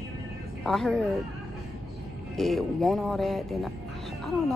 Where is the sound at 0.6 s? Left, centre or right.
Centre.